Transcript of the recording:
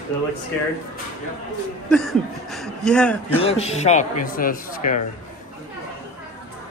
Do I look scared? Yeah. You look shocked instead of scared.